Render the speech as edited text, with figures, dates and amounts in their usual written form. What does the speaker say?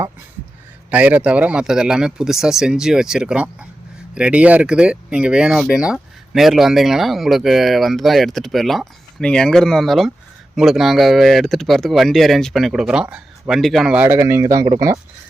டயரை தவிர மற்றது எல்லாமே புதுசாக செஞ்சு வச்சுருக்குறோம். ரெடியாக இருக்குது. நீங்கள் வேணும் அப்படின்னா நேரில் வந்தீங்கன்னா உங்களுக்கு வந்து தான் எடுத்துகிட்டு போயிடலாம். நீங்கள் எங்கேருந்து வந்தாலும் உங்களுக்கு நாங்கள் எடுத்துகிட்டு போகிறதுக்கு வண்டி அரேஞ்ச் பண்ணி கொடுக்குறோம். வண்டிக்கான வாடகை நீங்கள் தான் கொடுக்கணும்.